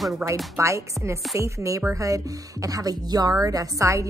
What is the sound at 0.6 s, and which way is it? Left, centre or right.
A woman's voice, right.